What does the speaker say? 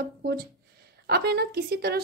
सब कुछ। आपने ना किसी तरह।